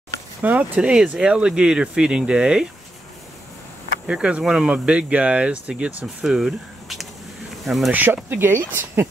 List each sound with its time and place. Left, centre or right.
0.4 s speech: right
4.1 s speech: centre
6.2 s speech: centre
7.9 s speech: right